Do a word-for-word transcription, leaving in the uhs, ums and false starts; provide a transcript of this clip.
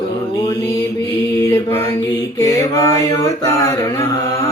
ભક્તોની ભીડ ભાંગી કહેવાયો તારણહાર.